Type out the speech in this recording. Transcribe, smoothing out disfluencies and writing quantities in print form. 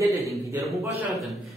الذين كيديروا مباشرة.